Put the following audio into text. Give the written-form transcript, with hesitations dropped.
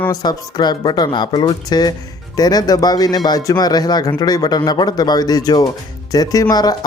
Subscribe button આપેલું જ છે, તેને દબાવીને બાજુમાં રહેલા ઘંટડી બટનને પણ દબાવી દેજો, જેથી મારા.